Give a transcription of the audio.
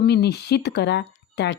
तुम्ही निश्चित करा. त्या.